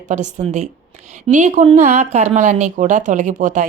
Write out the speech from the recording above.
ఏర్పరుస్తుంది. నీకున్న కర్మలన్నీ కూడా తొలగిపోతాయి.